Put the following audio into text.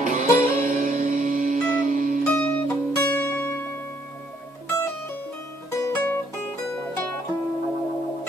(no speech)